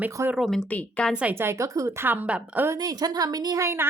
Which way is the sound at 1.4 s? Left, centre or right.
Right.